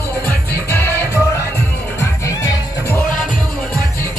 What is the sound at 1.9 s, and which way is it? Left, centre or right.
Music, left.